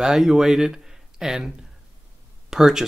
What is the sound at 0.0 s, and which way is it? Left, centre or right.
Speech, centre.